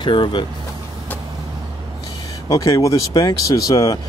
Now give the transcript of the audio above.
Care of it. Okay, well, this Spanx is